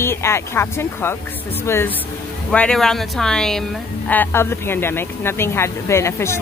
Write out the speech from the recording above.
Eat at Captain Cook's. This was right around the time of the pandemic. Nothing had been officially.